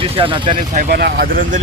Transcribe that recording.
या नात्याने साहेबांना आदरांजली.